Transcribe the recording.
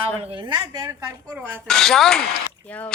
அவளுக்கு என்ன தெரியும் கற்பூர வாசனை. Wrong.